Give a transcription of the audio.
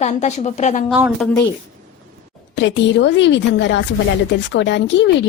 అంత శుభప్రదంగా ఉంటుంది. ప్రతిరోజు ఈ విధంగా రాశి ఫలాలు తెలుసుకోవడానికి వీడియో.